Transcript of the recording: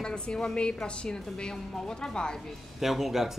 Mas assim, eu amei ir pra China também, é uma outra vibe. Tem algum lugar que você